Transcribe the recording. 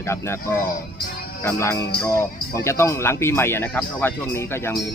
ครับนะก็ กำลังรอคงจะต้องหลังปีใหม่อะนะครับ เพราะว่าช่วงนี้ก็ยังมี